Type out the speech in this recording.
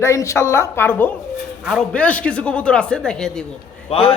এটা ইনশাল্লাহ পারবো। আরো বেশ কিছু কবুতর আছে, দেখিয়ে দিব।